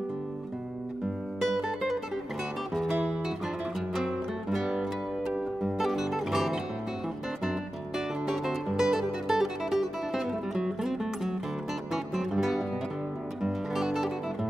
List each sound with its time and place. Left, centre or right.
1.4 s music: centre
8.3 s music: centre